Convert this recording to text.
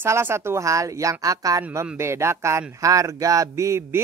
Salah satu hal yang akan membedakan harga bibit.